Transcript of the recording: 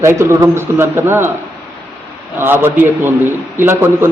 రైతులు రుణం తీసుకున్న దానికన్నా ఆ వడ్డీ ఎక్కువ ఉంది. ఇలా కొన్ని కొన్ని.